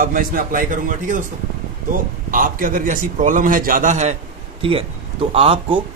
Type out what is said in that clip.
अब मैं इसमें अप्लाई करूंगा, ठीक है दोस्तों। तो आपके अगर ऐसी प्रॉब्लम है, ज़्यादा है, ठीक है, तो आपको